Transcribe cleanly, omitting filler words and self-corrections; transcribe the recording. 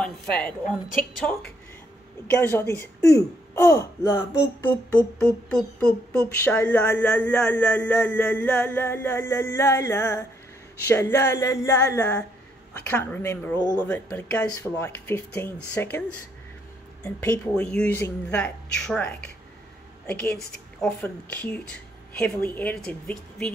Fad on TikTok. It goes like this. Ooh, oh, la, boop, boop, boop, boop, boop, boop, boop, sha la la la la la la la la la la la la, sha la la la la. I can't remember all of it, but it goes for like 15 seconds. And people were using that track against often cute, heavily edited videos.